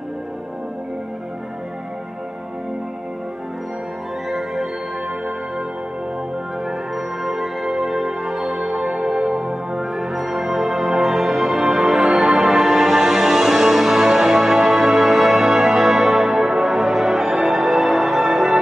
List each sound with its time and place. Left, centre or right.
4.3 s music: centre
7.0 s music: centre
9.9 s music: centre